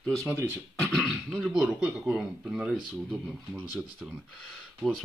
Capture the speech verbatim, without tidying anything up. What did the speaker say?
То есть, смотрите, ну, любой рукой, какой вам приноровится, удобно, можно с этой стороны. Вот.